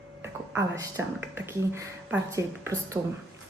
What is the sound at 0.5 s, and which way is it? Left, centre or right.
Speech, centre.